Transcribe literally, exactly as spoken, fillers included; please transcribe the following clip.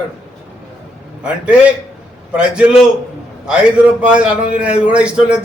అంటే ప్రజలు ఐదు రూపాయలు అన్నం తినేది కూడా ఇష్టం లేదు.